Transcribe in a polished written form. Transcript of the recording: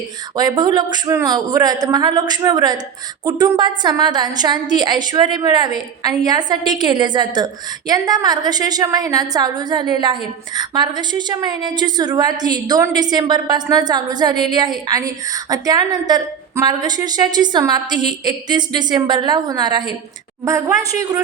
वैभवलक्ष्मी व्रत, महालक्ष्मी व्रत कुटुंबात समाधान, शांती, ऐश्वर मिळावे आणि यासाठी केले जातं. यंदा मार्गशीर्ष महिना चालू झालेला आहे. मार्गशीर्ष महिन्याची सुरुवात ही 2 डिसेंबरपासून चालू झालेली आहे आणि त्यानंतर मार्गशीर्षाची समाप्ती ही 31 डिसेंबरला होणार आहे. भगवान श्री.